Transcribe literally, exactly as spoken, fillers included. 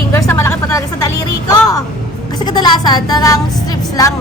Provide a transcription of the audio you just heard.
Fingers na malaki pa talaga sa daliri ko. Kasi kadalasan, talagang strips lang.